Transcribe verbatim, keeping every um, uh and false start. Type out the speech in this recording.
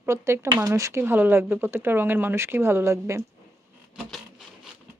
প্রত্যেকটা মানুষকেই ভালো লাগবে, প্রত্যেকটা রঙের মানুষকেই ভালো লাগবে।